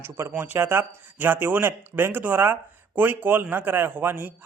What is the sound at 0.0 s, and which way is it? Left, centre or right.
Speech, right.